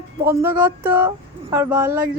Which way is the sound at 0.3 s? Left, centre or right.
Centre.